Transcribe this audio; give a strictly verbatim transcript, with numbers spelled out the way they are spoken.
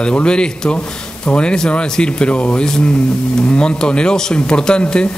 Devolver esto, los bonaerenses nos van a decir, pero es un monto oneroso, importante.